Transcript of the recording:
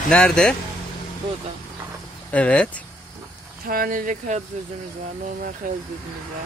Nerede? Burada. Evet. Taneli karadut üzümümüz var. Normal karadut üzümümüz var.